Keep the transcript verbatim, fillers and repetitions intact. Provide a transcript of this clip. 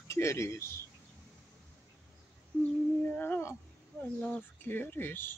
Kitties. Meow. I love kitties.